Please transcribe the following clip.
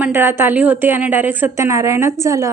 मंडळात आली होती आणि डायरेक्ट सत्यनारायणच झालं.